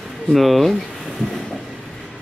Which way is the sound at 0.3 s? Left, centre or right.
Centre.